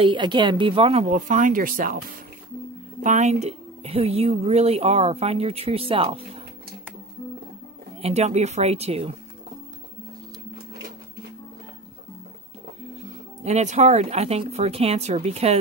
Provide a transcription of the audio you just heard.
Again, be vulnerable. Find yourself. Find who you really are. Find your true self. And don't be afraid to. And it's hard, I think, for Cancer because